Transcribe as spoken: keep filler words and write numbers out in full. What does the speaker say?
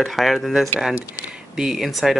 Higher than this, and the inside.